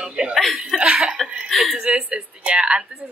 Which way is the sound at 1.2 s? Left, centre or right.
Centre.